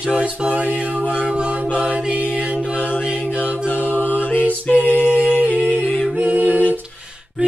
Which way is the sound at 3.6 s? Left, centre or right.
Left.